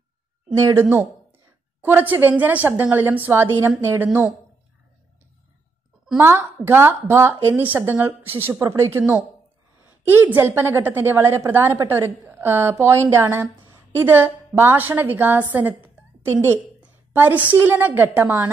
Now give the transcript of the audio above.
നേടുന്നു. കുറച്ച് വ്യഞ്ജന ശബ്ദങ്ങളിലും സ്വാധീനം നേടുന്നു. മ, ഗ, ഭ എന്നീ ശബ്ദങ്ങൾ ശിശു പുറപ്പെടുവിക്കുന്നു. ഈ ജൽപ്പന ഘട്ടത്തിന്റെ വളരെ പ്രധാനപ്പെട്ട ഒരു പോയിന്റാണ് ഇത്. ഭാഷണ വികാസനത്തിന്റെ പരിശീലന ഘട്ടമാണ്.